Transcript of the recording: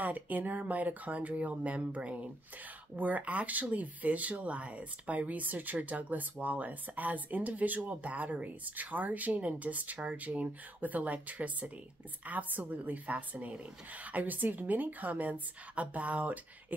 Inner mitochondrial membrane were actually visualized by researcher Douglas Wallace as individual batteries charging and discharging with electricity. It's absolutely fascinating. I received many comments about